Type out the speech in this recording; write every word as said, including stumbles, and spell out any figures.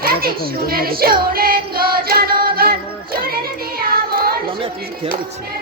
শুনেন শুনেন গো জনগণ, শুনেন দিয়া মন। আমি একটা কিছু খেয়াল করছি।